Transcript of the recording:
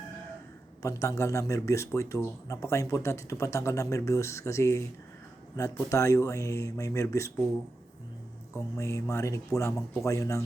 Pantanggal na nervyos po ito. Napaka-importante ito, pantanggal na nervyos, kasi lahat po tayo ay may nervyos po. Kung may marinig po lamang po kayo ng